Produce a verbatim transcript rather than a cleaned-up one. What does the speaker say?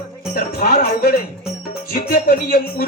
तर फार अवघड आहे. जिथे पण यमपुरी.